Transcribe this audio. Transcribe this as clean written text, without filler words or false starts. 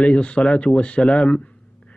عليه الصلاة والسلام.